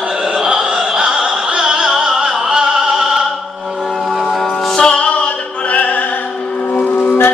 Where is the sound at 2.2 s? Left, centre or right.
Right.